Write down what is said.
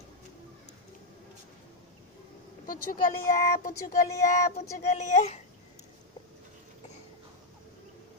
পুচুকালিয়া পুচুকালিয়া পুচুকালিয়া।